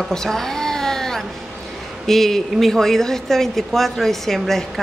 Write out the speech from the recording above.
Cosa. Y mis oídos este 24 de diciembre descansan.